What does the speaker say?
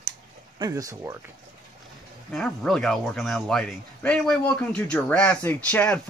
Maybe this will work. Man, I've really got to work on that lighting. But anyway, welcome to Jurassic Chad.